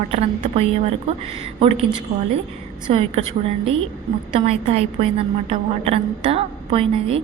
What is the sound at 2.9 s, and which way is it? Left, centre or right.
A woman's voice, right.